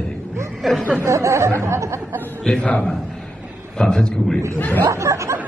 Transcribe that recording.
Avec vous. Vraiment. Les femmes, enfin, faites ce que vous voulez.